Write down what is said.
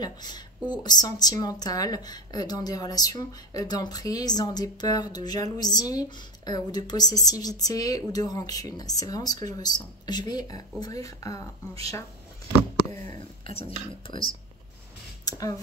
Ou sentimentale, dans des relations d'emprise, dans des peurs de jalousie ou de possessivité ou de rancune. C'est vraiment ce que je ressens. Je vais ouvrir à mon chat. Attendez, je me pose.